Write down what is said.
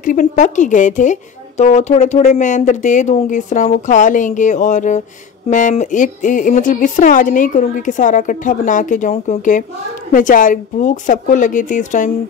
तकरीबन पक ही गए थे, तो थोड़े थोड़े मैं अंदर दे दूँगी, इस तरह वो खा लेंगे। और मैं एक मतलब इस तरह आज नहीं करूँगी कि सारा इकट्ठा बना के जाऊँ, क्योंकि मैं चार भूख सबको लगी थी इस टाइम।